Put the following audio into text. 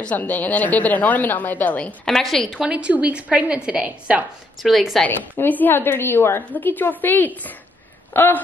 Or something, and then it could have been an ornament on my belly. I'm actually 22 weeks pregnant today, so it's really exciting. Let me see how dirty you are. Look at your feet. Oh.